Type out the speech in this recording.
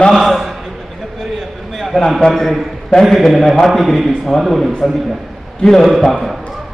மிகப்பெரிய பெருமையாக நான் பார்க்கிறேன். Thank you, my hearty greetings. நான் வந்து உன்னை சந்திக்கிறேன், கீழே வந்து பார்க்கிறேன்.